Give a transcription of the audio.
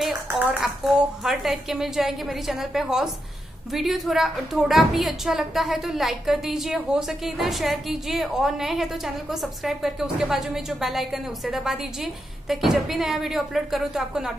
और आपको हर टाइप के मिल जाएंगे मेरी चैनल पे हॉल्स। वीडियो थोड़ा थोड़ा भी अच्छा लगता है तो लाइक कर दीजिए, हो सके इतना शेयर कीजिए, और नए हैं तो चैनल को सब्सक्राइब करके उसके बाजू में जो बेल आइकन है उसे दबा दीजिए, ताकि जब भी नया वीडियो अपलोड करूँ तो आपको।